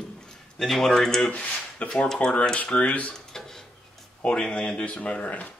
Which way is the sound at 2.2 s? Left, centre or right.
Centre.